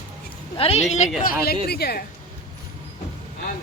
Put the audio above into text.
अरे. इलेक्ट्रिक आहे, हा, इलेक्ट्रिक आहे.